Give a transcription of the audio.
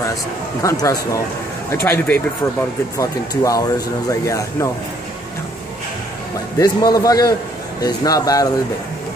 Not impressed at all. I tried to vape it for about a good fucking 2 hours, and I was like, yeah, no. But this motherfucker is not bad a little bit.